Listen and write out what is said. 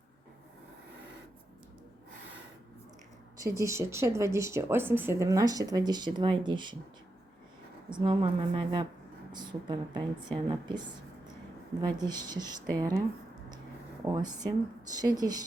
33, 28, 17, 22 i 10. Znowu mamy mega super pensja napis. 24, 8, 30.